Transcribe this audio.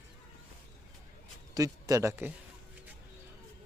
তুইত্যা ডাকে।